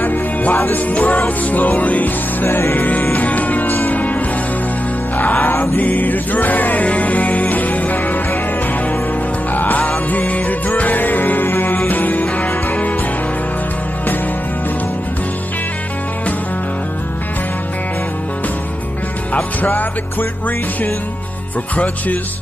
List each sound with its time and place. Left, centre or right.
0.0 s music: left
5.3 s music: left
9.5 s music: left
19.3 s music: left